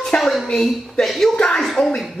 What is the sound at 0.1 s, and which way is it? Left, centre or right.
Speech, left.